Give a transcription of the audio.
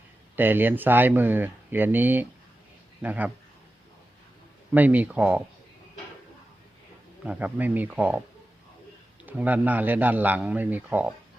แต่เหรียญซ้ายมือเหรียญนี้ นะครับ ไม่มีขอบ นะครับ ไม่มีขอบ ทั้งด้านหน้าและด้านหลังไม่มีขอบ